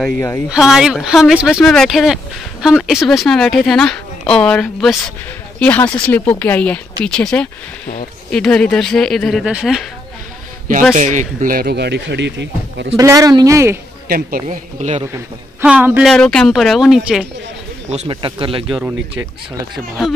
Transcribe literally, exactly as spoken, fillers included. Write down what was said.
आई आई हमारी हम इस बस में बैठे थे हम इस बस में बैठे थे ना, और बस यहाँ से स्लिप होके आई है पीछे से, और इधर इधर से इधर इधर से। बस यहाँ पे एक बोलेरो गाड़ी खड़ी थी और बोलेरो नहीं है ये, कैंपर है, बोलेरो कैंपर। हाँ बोलेरो कैंपर है वो नीचे, उसमें टक्कर लगी और वो नीचे सड़क से बाहर।